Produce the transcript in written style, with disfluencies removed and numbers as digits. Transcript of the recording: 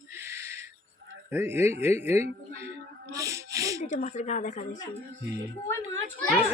এই এই এই এই। দুটো মাছের গা দেখা যাচ্ছে। হুম।